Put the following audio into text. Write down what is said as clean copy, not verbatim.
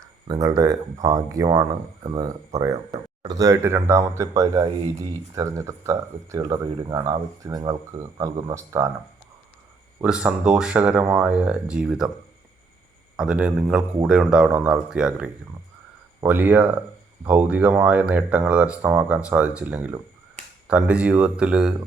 നിങ്ങളുടെ ഭാഗ്യമാണ് എന്ന് പറയാം. അടുത്തതായിട്ട് രണ്ടാമത്തെ പൈലായി എലി തിരഞ്ഞെടുത്ത വ്യക്തികളുടെ റീഡിംഗാണ്. ആ വ്യക്തി നിങ്ങൾക്ക് നൽകുന്ന സ്ഥാനം ഒരു സന്തോഷകരമായ ജീവിതം, അതിന് നിങ്ങൾ കൂടെ ഉണ്ടാവണമെന്ന് ആ വ്യക്തി ആഗ്രഹിക്കുന്നു. വലിയ ഭൗതികമായ നേട്ടങ്ങൾ കരസ്ഥമാക്കാൻ സാധിച്ചില്ലെങ്കിലും തന്റെ ജീവിതത്തിൽ